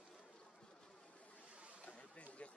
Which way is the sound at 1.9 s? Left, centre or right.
Left.